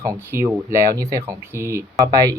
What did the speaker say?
ของ Q แล้วนิเสธของ P ต่อไป